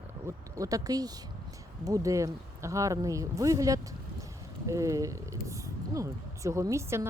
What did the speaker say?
Отакий буде гарний вигляд, ну, цього місця.